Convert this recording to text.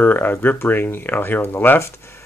Grip ring here on the left.